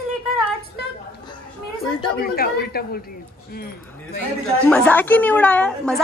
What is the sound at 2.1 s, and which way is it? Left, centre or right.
Speech, left.